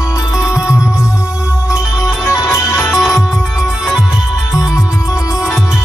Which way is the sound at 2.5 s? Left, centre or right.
Left.